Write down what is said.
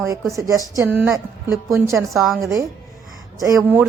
ఎక్కువ జస్ట్ చిన్న క్లిప్ ఉంచాను సాంగ్ది. 3.